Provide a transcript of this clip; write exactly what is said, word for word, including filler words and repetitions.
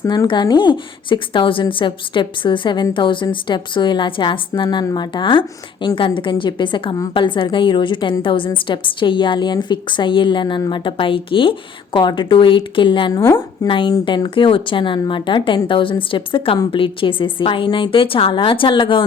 కానీ six thousand steps seven thousand steps ఇలా చేస్తున్నాను అనమాట. ఇంకా అందుకని చెప్పేసి కంపల్సరిగా ఈరోజు ten thousand steps చెయ్యాలి అని ఫిక్స్ అయ్యి వెళ్ళాను అనమాట. పైకి క్వార్టర్ టు ఎయిట్కి వెళ్ళాను, నైన్ టెన్కి వచ్చాను అనమాట. Ten thousand steps complete చేసేసి. పైన అయితే చాలా చల్లగా.